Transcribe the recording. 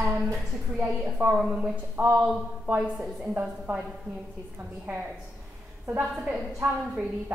To create a forum in which all voices in those divided communities can be heard. So that's a bit of a challenge really.